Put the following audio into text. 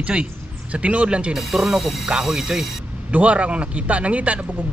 Choy, sa tinuod lang, Choy, nagturno kog kahoy, Choy. Duha ra akong nakita, nangita na pud kog.